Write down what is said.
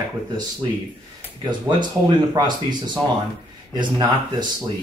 With this sleeve, because what's holding the prosthesis on is not this sleeve.